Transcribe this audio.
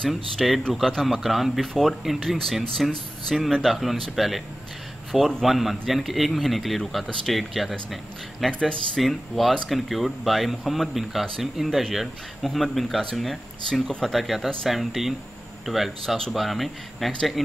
State रुका था Makran before entering Sindh, Sindh में दाखिल होने से पहले, फॉर 1 मंथ, यानी कि एक महीने के लिए रुका था, स्टेड किया था इसने। नेक्स्ट है Sindh was conquered by Muhammad bin Qasim in the year, Muhammad bin Qasim ने सिंध को फतह किया था 1712, 712 में। नेक्स्ट है।